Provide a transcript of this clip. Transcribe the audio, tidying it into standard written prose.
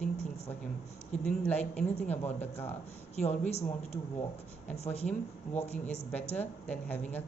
Thing for him. He didn't like anything about the car. He always wanted to walk, and for him, walking is better than having a